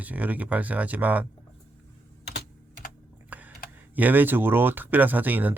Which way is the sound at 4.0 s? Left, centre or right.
Right.